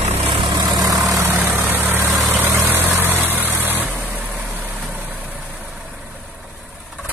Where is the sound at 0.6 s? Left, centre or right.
Right.